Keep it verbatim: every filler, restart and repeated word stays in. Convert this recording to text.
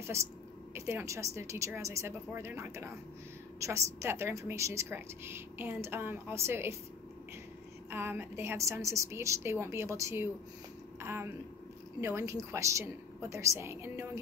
If a, if they don't trust their teacher, as I said before, they're not gonna trust that their information is correct. And um, also, if um, they have soundness of speech, they won't be able to, um, no one can question what they're saying, and no one